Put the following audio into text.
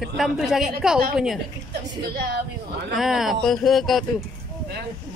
Ketam tu cari kau punya. Ha, peha kau tu.